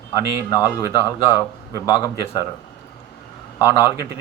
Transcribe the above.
అని నాలుగు విధాలుగా విభాగం చేశారు. ఆ నాలుగింటిని.